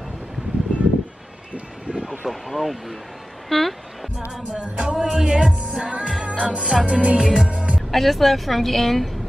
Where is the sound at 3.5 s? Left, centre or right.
Centre.